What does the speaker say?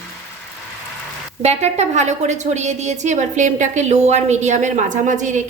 ব্যাটারটা ভালো করে ছড়িয়ে দিয়েছি। এবার ফ্লেমটাকে লো আর মিডিয়ামের মাঝামাঝি রেখে।